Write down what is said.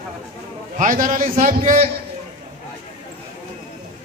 হায়দার আলী সাহেবকে।